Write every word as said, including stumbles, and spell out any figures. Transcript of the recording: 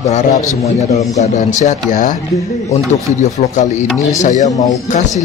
Berharap semuanya dalam keadaan sehat ya. Untuk video vlog kali ini saya mau kasih